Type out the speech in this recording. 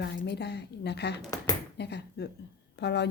ลายไม่ได้นะคะ เนี่ยค่ะ พอเรา